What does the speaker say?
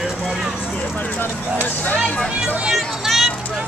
Everybody on the staircase.